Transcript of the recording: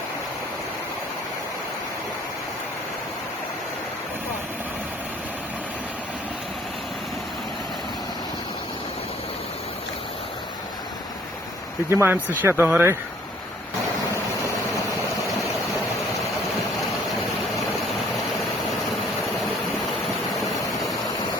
Піднімаємося ще до гори.